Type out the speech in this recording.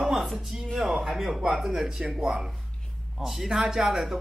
往往是鸡没有还没有挂，这个先挂了，其他家的都。